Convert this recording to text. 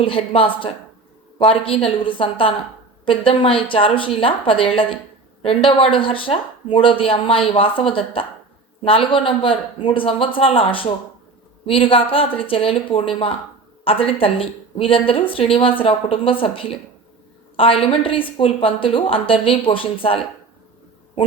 Head master. వారికి నలుగురు సంతానం. పెద్దమ్మాయి చారుశీల 10 ఏళ్లది, రెండోవాడు హర్ష, మూడోది అమ్మాయి వాసవదత్త, నాలుగో నంబర్ 3 సంవత్సరాల అశోక్. వీరుగాక అతడి చెల్లెలు పూర్ణిమ, అతడి తల్లి. వీరందరూ శ్రీనివాసరావు కుటుంబ సభ్యులు. ఆ ఎలిమెంటరీ స్కూల్ పంతులు అందరినీ పోషించాలి.